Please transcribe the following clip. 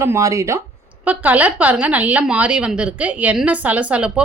மாறிடும். இப்போ கலர் பாருங்கள், நல்லா மாறி வந்திருக்கு. எண்ணெய் சலசலப்போ.